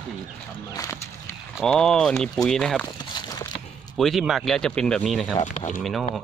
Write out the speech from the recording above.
ที่ทำมา อ๋อ นี่ปุ๋ยนะครับ ปุ๋ยที่หมักแล้วจะเป็นแบบนี้นะครับ ครับ เห็นไหมเนาะ?